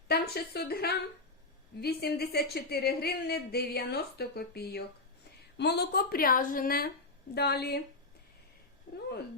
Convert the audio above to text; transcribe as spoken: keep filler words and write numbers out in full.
Там шістсот грам, вісімдесят чотири гривни дев'яносто копійок. Молоко пряжене далі. Ну,